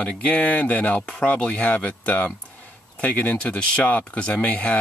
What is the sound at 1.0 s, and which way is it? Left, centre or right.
Speech, centre.